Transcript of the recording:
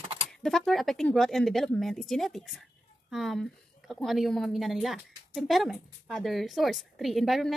The factor affecting growth and development is genetics. Kung ano yung mga minana nila. Temperament, other source. 3. Environment.